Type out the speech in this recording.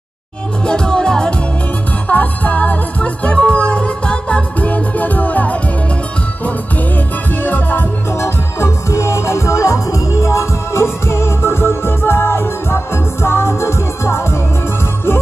Te adoraré, hasta después de muerta también te adoraré, porque te quiero tanto, con ciega idolatría, es que por donde vaya pensando en ti estaré.